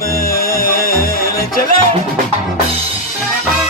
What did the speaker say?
Échale.